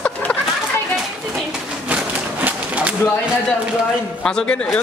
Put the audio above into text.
Aku pegangin sini. Aku doain aja, aku doain. Masukin, yuk.